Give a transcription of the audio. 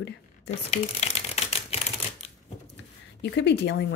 This week. You could be dealing